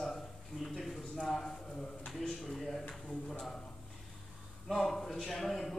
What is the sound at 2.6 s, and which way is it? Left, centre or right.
Speech, centre.